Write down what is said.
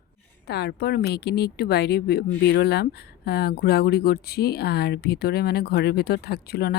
তারপর মেয়েকে নিয়ে একটু বাইরে বেরোলাম, ঘোরাঘুরি করছি। আর ভেতরে মানে ঘরের ভেতর থাকছিল না।